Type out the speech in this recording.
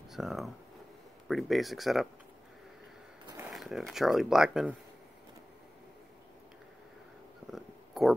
So, pretty basic setup. So we have Charlie Blackmon, Core.